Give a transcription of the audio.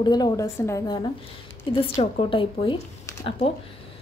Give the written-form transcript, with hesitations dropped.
കൂടുതൽ ഓർഡേഴ്സ് ഉണ്ടായിരുന്ന കാരണം ഇത് സ്റ്റോക്ക് ഔട്ടായിപ്പോയി. അപ്പോൾ